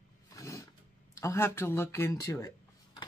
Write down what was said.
I'll have to look into it.